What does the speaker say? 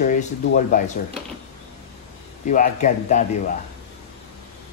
Is dual visor. Di ba? Ganda, di ba?